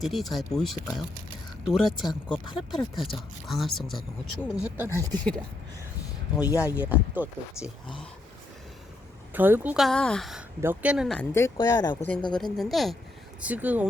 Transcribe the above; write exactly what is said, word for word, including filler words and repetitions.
들이 잘 보이실까요? 노랗지 않고 파릇파릇하죠. 광합성 작용을 충분히 했던 아이들이라. 어, 이 아이의 맛도 어떨지. 아. 결구가 몇 개는 안 될 거야 라고 생각을 했는데 지금.